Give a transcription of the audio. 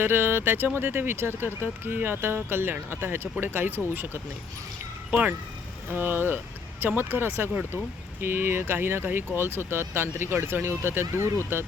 तर त्याच्यामध्ये ते विचार करतात की आता कल्याण, आता ह्याच्यापुढे काहीच होऊ शकत नाही. पण चमत्कार असा घडतो की काही ना काही कॉल्स होतात, तांत्रिक अडचणी होतात, त्या दूर होतात.